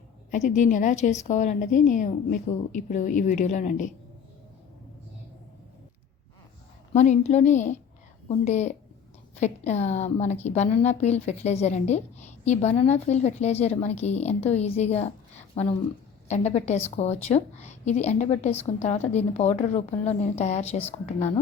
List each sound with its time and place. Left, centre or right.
0.3 s a woman's voice: left
6.9 s a woman's voice: left